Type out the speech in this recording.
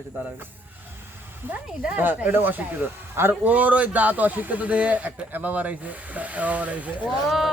দাঁড়াবে। হ্যাঁ, এটা অশিক্ষিত। আর ওর ওই দাঁত অশিক্ষিত দেখে একটা এবা বাড়াইছে, এটা এবা বাড়াইছে। ও।